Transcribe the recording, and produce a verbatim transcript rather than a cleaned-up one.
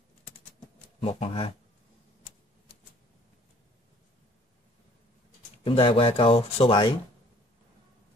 một phần hai. Chúng ta qua câu số bảy.